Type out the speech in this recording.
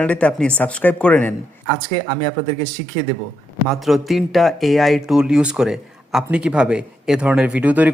চ্যানেলটিতে আপনি সাবস্ক্রাইব করে নেন। আজকে আমি আপনাদেরকে শিখিয়ে দেব মাত্র 3টা এআই টুল ইউজ করে আপনি কিভাবে এ ধরনের ভিডিও তৈরি।